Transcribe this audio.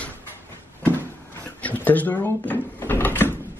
Should this door open?